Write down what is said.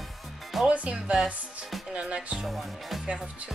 Always invest in an extra one. If you have two.